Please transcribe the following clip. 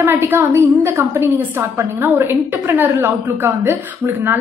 ஆட்டோமேட்டிக்காக வந்து இந்த கம்பெனி நீங்கள் ஸ்டார்ட் பண்ணீங்கன்னா ஒரு என்டர்பிரினரியல் அவுட்லுக்காக வந்து உங்களுக்கு நல்ல.